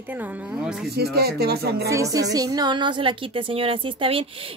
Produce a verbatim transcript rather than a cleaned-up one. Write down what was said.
No, no. No, es que Si es que te va a sangrar. Sí, sí, sí, no, no se la quite, señora, sí está bien.